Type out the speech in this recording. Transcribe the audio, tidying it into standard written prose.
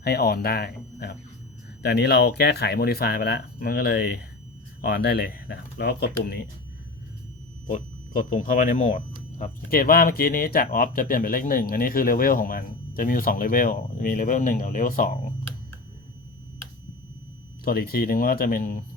ให้ on ได้นะครับ แต่อันนี้เราแก้ไข modify ไปแล้ว มันก็เลย on ได้เลยนะครับ แล้วก็กดปุ่มนี้ กดปุ่มเข้าไปในโหมดครับสังเกตว่าเมื่อกี้นี้จาก off จะเปลี่ยนเป็นเลข1อันนี้คือเลเวลของมัน จะมีอยู่2เลเวล มีเลเวล1กับเลเวล2กดอีกทีนึงว่าจะเป็น